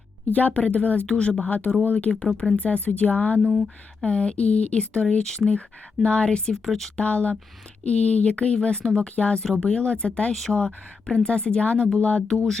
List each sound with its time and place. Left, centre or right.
0.3 s speech: left
1.0 s speech: centre
2.1 s speech: centre
2.6 s speech: left; by 5.4 s centre
5.5 s speech: centre
6.9 s speech: left